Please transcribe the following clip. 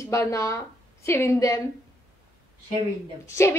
Bana. Sevindim. Sevindim.